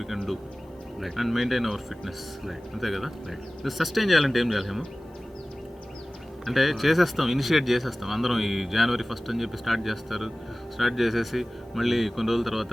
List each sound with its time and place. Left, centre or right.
0.0 s speech: centre
6.4 s speech: centre